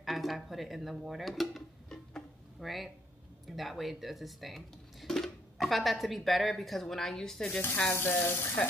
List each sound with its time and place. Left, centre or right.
0.0 s drawer open or close: centre
3.4 s speech: centre
7.6 s speech: left